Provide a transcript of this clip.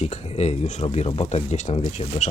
Już robi robotę gdzieś tam, wiecie, do